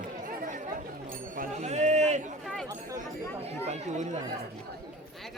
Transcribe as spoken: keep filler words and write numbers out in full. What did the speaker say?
पालखी पालखी वरी जाणार.